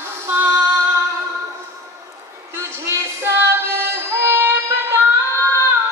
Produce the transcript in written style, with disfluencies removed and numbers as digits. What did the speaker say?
माँ, तुझे सब है पता।